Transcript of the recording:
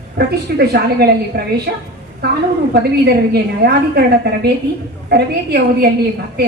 ಪ್ರತಿಷ್ಠಿತ ಶಾಲೆಗಳಲ್ಲಿ ಪ್ರವೇಶ, ಕಾನೂನು ಪದವೀಧರರಿಗೆ ನ್ಯಾಯಾಧಿಕರಣ ತರಬೇತಿ, ತರಬೇತಿ ಅವಧಿಯಲ್ಲಿ ಭತ್ಯೆ.